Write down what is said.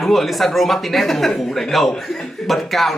Đúng rồi, Lisandro Martinez một cú đánh đầu bật cao.